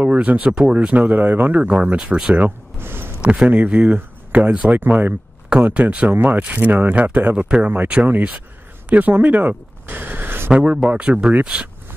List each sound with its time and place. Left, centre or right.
0.0 s speech: right
2.8 s a sound: right
3.4 s speech: right
4.7 s speech: right
10.5 s speech: centre